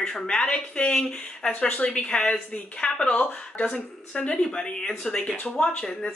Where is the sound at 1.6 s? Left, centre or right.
Left.